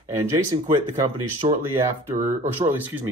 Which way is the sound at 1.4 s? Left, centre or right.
Right.